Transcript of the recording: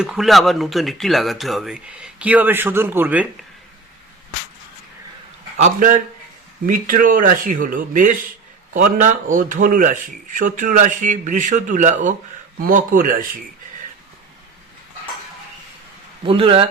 খুলে আবার নতুন একটি লাগাতে হবে। কিভাবে শোধন করবেন? আপনার মিত্র রাশি হলো মেষ, কন্যা ও ধনু রাশি। শত্রু রাশি বৃষ, তুলা ও মকর রাশি। বন্ধুরা।